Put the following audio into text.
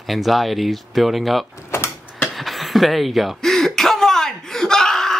Anxiety's building up. There you go. Come on! Ah!